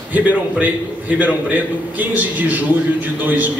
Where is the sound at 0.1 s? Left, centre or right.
Centre.